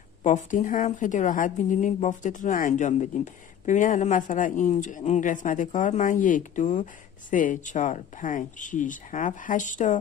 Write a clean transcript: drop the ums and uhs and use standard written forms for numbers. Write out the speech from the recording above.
بافتین هم خیلی راحت می‌تونین بافتتون رو انجام بدیم. ببینید الان مثلا این قسمت کار من 1 2 3 4 5 6 7 8 تا.